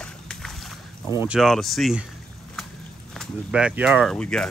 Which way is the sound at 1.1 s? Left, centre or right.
Centre.